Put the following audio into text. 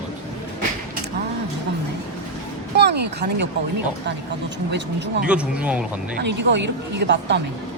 아, 무겁네. 중앙에 가는 게 오빠 의미가 없다니까. 너 왜 정중앙? 네가 정중앙으로 갔네. 아니, 네가 이렇게 이게 맞다며.